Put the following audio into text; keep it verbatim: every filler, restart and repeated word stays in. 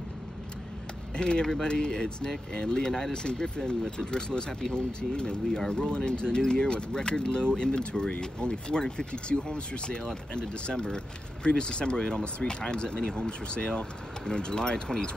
Hey everybody, it's Nick and Leonidas and Griffin with the Drisilos Happy Home Team, and we are rolling into the new year with record low inventory. Only four hundred fifty-two homes for sale at the end of December. Previous December, we had almost three times that many homes for sale. You know, in July twenty